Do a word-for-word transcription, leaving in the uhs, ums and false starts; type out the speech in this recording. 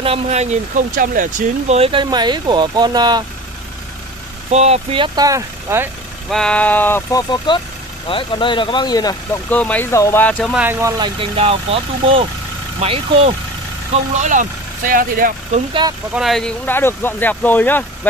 Năm hai nghìn không trăm lẻ chín với cái máy của con uh, Ford Fiesta đấy và Ford Focus. Đấy, còn đây là các bác nhìn này, động cơ máy dầu ba chấm hai ngon lành cành đào, có turbo, máy khô, không lỗi lầm, xe thì đẹp, cứng cáp và con này thì cũng đã được dọn dẹp rồi nhá.